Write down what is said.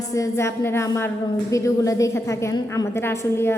যে আপনারা আমার ভিডিওগুলো দেখে থাকেন, আমাদের আশুলিয়া।